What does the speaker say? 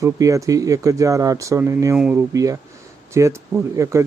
રૂપિયાથી 1890 રૂપિયા. જેતપુર એક.